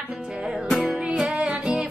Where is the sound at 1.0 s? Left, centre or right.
Right.